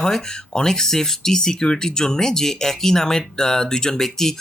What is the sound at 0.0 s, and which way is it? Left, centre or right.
Speech, centre.